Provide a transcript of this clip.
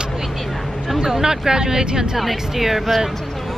I'm not graduating until next year, but